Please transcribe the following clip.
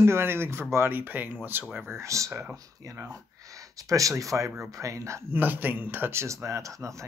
Do anything for body pain whatsoever. So, you know, especially fibro pain, nothing touches that, nothing.